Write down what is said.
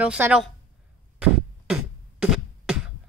Settle.